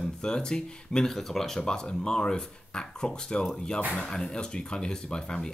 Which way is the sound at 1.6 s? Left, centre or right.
Left.